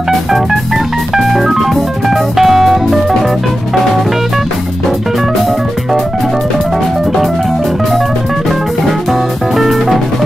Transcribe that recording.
(no speech)